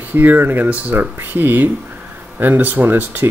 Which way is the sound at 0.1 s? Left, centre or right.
Right.